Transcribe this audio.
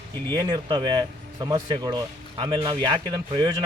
ಇಲ್ಲಿ ಏನಿರ್ತವೆ ಸಮಸ್ಯೆಗಳು, ಆಮೇಲೆ ನಾವು ಯಾಕೆ ಇದನ್ನು ಪ್ರಯೋಜನ.